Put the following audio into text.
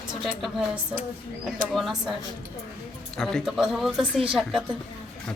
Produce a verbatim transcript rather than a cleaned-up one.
ছোট একটা ভাই আছে, একটা বোন আছে। আর আমি তো কথা বলতেছি সাক্ষাতে।